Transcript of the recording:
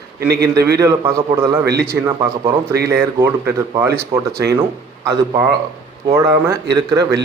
இன்றைக்கி இந்த வீடியோவில் பார்க்க போகிறதெல்லாம் வெள்ளி செயின் தான் பார்க்க போகிறோம். 3 layer gold plated polish போட்ட செயினும் அது போடாமல் இருக்கிற வெள்ளி.